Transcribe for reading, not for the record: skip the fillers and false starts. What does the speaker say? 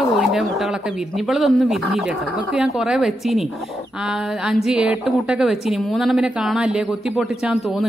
കോഴിന്റെ മുട്ടകളൊക്കെ വിരിഞ്ഞ്, ഇവളതൊന്നും വിരിഞ്ഞില്ല കേട്ടോ. ഇവക്ക് ഞാൻ കുറേ വെച്ചീനി, 5-8 മുട്ടയൊക്കെ വെച്ചീനി. 3 എണ്ണം പിന്നെ കാണാനില്ലേ, കൊത്തി പൊട്ടിച്ചാന്ന് തോന്നുന്നു.